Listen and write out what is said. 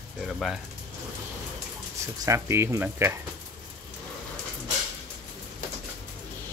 Đây là 3. Xước sát tí không đáng kể.